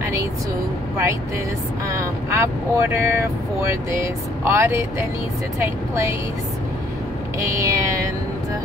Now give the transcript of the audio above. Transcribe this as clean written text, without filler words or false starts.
I need to write this OPORDER for this audit that needs to take place, and